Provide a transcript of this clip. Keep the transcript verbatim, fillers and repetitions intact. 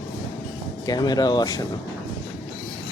ক্যামেরাও আসে না।